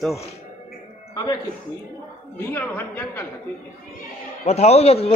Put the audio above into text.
तो। अबे की हुई भुइयां में हम जंगल हते। बताओ जो।